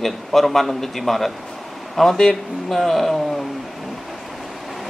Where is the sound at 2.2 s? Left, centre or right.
Centre.